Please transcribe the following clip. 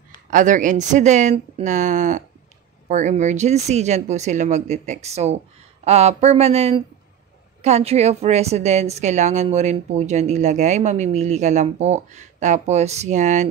Other incident na or emergency, dyan po sila magte-text. So, permanent country of residence, kailangan mo rin po dyan ilagay. Mamimili ka lang po. Tapos, yan,